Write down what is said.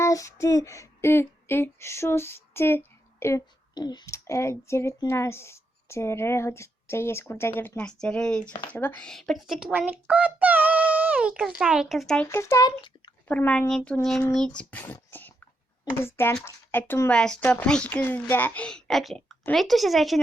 6, 19, chociaż tutaj jest kurde 19, coś tego. Patrzcie, taki ładny kotek, XD, XD, XD. Formalnie tu nie nic. XD, tu moja stopa XD. Znaczy, no i tu się zaczyna.